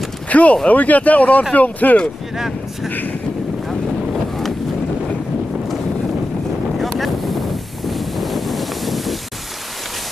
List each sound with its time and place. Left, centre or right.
0.3 s speech: left
2.3 s speech: centre
2.9 s wind noise: left
3.6 s boat: centre
6.8 s wind noise: centre